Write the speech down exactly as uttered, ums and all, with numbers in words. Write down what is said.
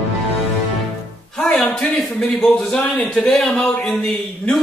Hi, I'm Tinny from Mini Bull Design, and today I'm out in the new